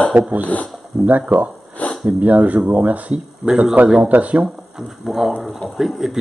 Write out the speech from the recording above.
Proposé. D'accord. Eh bien, je vous remercie pour cette présentation. Bon, je vous en prie. Et puis